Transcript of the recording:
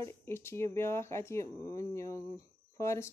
یہِ چھِ یہِ بیٛاکھ اَتہِ یہِ فارٮسٹ۔